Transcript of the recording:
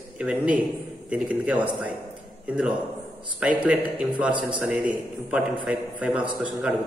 ఇవన్నీ దీని కిందకే వస్తాయి. ఇందులో స్పైక్లెట్ ఇంఫ్లోరసెన్స్ అనేది ఇంపార్టెంట్ 5 మార్క్స్ క్వశ్చన్గా అడుగుతారు.